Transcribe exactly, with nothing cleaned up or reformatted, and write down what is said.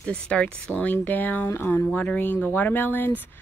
To start slowing down on watering the watermelons.